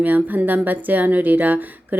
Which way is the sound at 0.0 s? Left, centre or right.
Right.